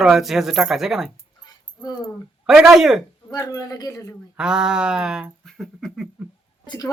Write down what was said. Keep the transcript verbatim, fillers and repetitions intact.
ह्याचं टाकायचं का नाही? हो. होय काय? वारुळाला गेलेलो. हा. की.